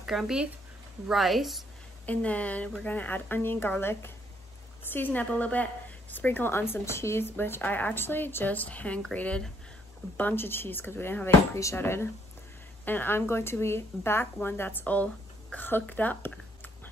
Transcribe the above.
Ground beef, rice, and then we're gonna add onion, garlic, season up a little bit, sprinkle on some cheese, which I actually just hand grated a bunch of cheese because we didn't have any pre-shredded. And I'm going to be back when that's all cooked up.